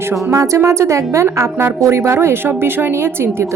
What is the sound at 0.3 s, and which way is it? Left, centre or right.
A woman's voice, right.